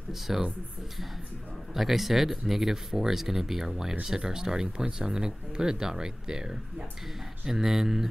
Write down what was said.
So like I said, -4 is going to be our y-intercept, our starting point. So I'm going to put a dot right there. And then